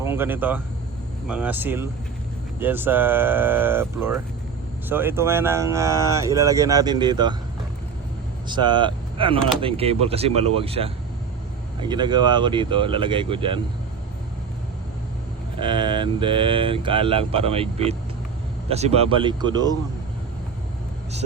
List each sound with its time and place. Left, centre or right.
0.0 s speech: centre
8.4 s speech: centre
15.5 s speech: centre